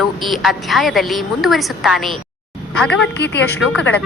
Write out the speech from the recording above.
ಈ ಅಧ್ಯಾಯದಲ್ಲಿ ಮುಂದುವರಿಸುತ್ತಾನೆ. ಭಗವದ್ಗೀತೆಯ ಶ್ಲೋಕಗಳ.